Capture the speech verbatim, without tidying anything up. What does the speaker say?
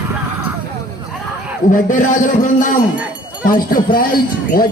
వడ్డీ రాజుల బృందం ఫస్ట్ ప్రైజ్.